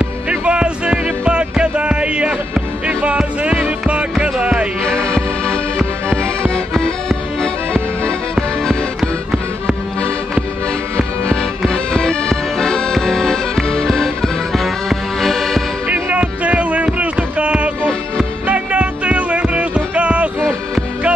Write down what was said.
E vais ir para a cadeia, e vais ir para a cadeia. E não te lembres do carro, não te lembres do carro.